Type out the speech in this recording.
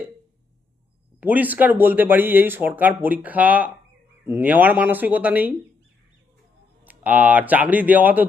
পরিষ্কার বলতে পারি, এই সরকার পরীক্ষা নেওয়ার মানসিকতা নেই, আর চাকরি দেওয়া তো।